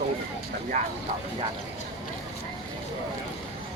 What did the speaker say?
ตรงสัญญาณเสาสัญญาณอะไร